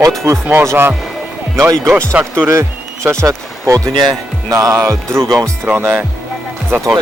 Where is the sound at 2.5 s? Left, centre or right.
Right.